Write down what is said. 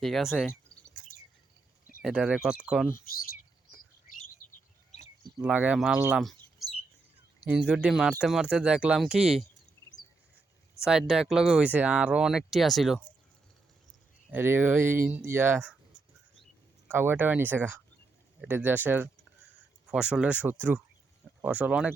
ঠিক আছে, এটারে কতক্ষণ লাগায় মারলাম। ইন্দুরটি মারতে মারতে দেখলাম কি সাইডটা একলগে হয়েছে, আরও অনেকটি আছিল। এর ওই ইয়া কাউয়াটা নিচে গা। এটা দেশের ফসলের শত্রু, ফসল অনেক।